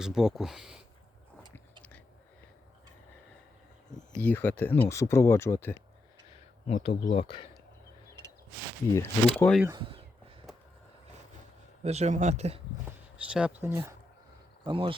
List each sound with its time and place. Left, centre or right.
0.0 s speech: centre
3.9 s speech: centre
6.7 s speech: left
9.0 s speech: centre
9.6 s a sound: centre
11.8 s speech: right
13.3 s speech: centre
14.6 s speech: right